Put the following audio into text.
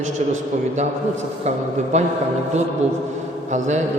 Ще розповідав, ну це така якби байка, анекдот був, але.